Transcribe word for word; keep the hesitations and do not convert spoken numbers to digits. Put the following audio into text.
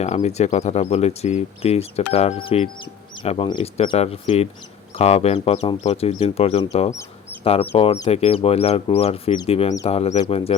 আমি যে কথাটা বলেছি, pre starter feed এবং স্টার্টার ফিড খাওয়াবেন প্রথম পঁচিশ দিন পর্যন্ত, তারপর থেকে broiler grower feed দিবেন, তাহলে দেখবেন যে।